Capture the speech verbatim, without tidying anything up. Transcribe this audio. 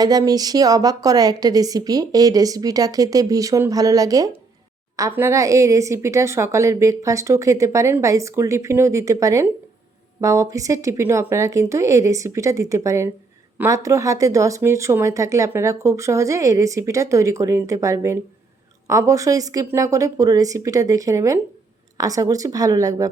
ময়দা মিশিয়ে অবাক করা একটা রেসিপি। এই রেসিপিটা খেতে ভীষণ ভালো লাগে। আপনারা এই রেসিপিটা সকালের ব্রেকফাস্টও খেতে পারেন বা স্কুল টিফিনেও দিতে পারেন বা অফিসের টিফিনেও আপনারা কিন্তু এই রেসিপিটা দিতে পারেন। মাত্র হাতে দশ মিনিট সময় থাকলে আপনারা খুব সহজে এই রেসিপিটা তৈরি করে নিতে পারবেন। অবশ্যই স্কিপ না করে পুরো রেসিপিটা দেখে নেবেন। আশা করছি ভালো লাগবে।